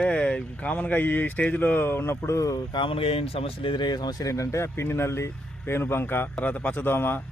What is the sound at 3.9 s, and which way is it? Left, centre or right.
Speech, left.